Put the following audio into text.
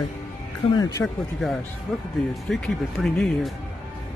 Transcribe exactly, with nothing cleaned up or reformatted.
Come in and check with you guys. Look at these. They keep it pretty neat here.